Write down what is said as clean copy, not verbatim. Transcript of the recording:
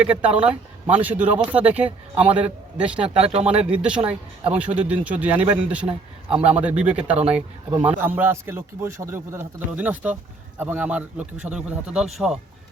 বিবেকের তাড়নায়, মানুষের দুরবস্থা দেখে আমাদের দেশনায়ক তারেক রহমানের নির্দেশনায় এবং শহীদুদ্দিন চৌধুরী আনিবের নির্দেশনায় আমরা আমাদের বিবেকের তাড়নায় এবং আমরা আজকে লক্ষ্মীপুর সদর উপজেলা ছাত্রদল অধীনস্থ এবং আমার লক্ষ্মীপুর সদর উপজেলা ছাত্রদল সহ।